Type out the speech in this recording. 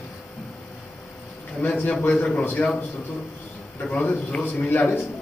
La misma enzima puede ser reconocida, reconoce sustratos similares.